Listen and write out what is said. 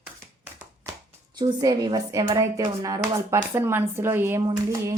చూసే వ్యూవర్స్ ఎవరైతే ఉన్నారో వాళ్ళ పర్సన్ మనసులో ఏముంది, ఏం